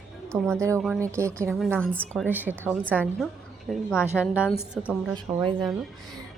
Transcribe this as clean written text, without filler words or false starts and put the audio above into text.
তোমাদের ওখানে কে কিরম ডান্স করে সেটাও জানিও। ভাসান ডান্স তো তোমরা সবাই জানো।